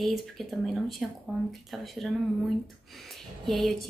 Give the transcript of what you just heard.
Porque também não tinha como, porque ele tava chorando muito. E aí eu tinha